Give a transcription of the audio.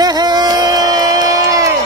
Yay!